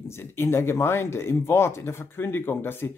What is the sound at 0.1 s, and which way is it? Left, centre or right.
Speech, left.